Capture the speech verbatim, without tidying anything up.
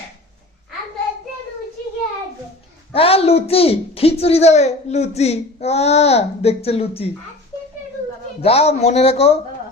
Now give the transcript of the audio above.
হ্যাঁ, লুচি খিচুড়ি দেবে, লুচি। হ্যাঁ, দেখছে লুচি। যা মনে রেখো।